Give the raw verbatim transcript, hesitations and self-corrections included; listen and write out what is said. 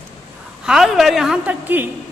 However, यहाँ तक कि।